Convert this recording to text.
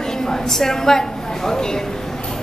In Seremban. Okay.